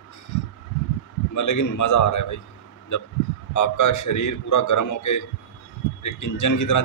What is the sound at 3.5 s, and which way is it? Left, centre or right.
Speech, left.